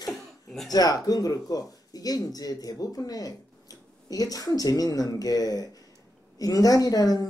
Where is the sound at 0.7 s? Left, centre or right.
Left.